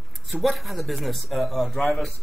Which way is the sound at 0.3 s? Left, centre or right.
Centre.